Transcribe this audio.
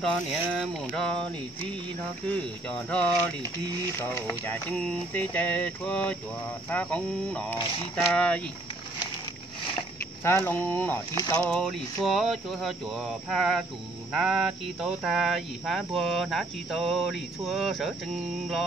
Nrog niam mus nrog li txiv nrog kwv coj nrog li tij saum yam ceeb teb chaws tshuav cuaj txhab qoob no tsis tag yim txhab loo no tsis tau li txhua cuaj cuaj phab tsum hnav tsis tau tag yim phab npuag hnav tsis tau li txhua sawv tsees los.